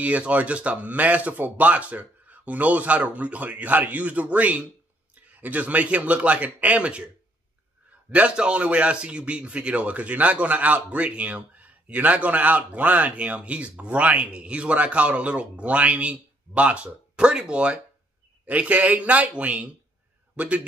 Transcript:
is, or just a masterful boxer who knows how to use the ring and just make him look like an amateur. That's the only way I see you beating Figueroa, because you're not going to outgrit him. You're not going to outgrind him. He's grimy. He's what I call a little grimy boxer. Pretty boy, a.k.a. Nightwing. But the